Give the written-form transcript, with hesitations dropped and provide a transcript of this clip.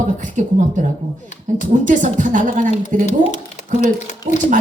그렇게 고맙더라고. 온 세상 다 날아가나 있더라도 그걸 꼽지 말.